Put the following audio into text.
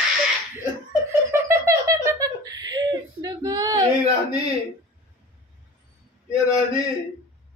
Dugu. ए रानी, ए रानी।